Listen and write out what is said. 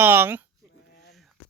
อง